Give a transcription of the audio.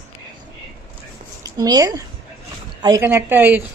মেয়ের। আর এখানে একটা।